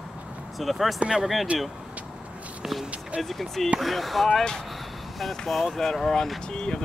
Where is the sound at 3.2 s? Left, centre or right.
Centre.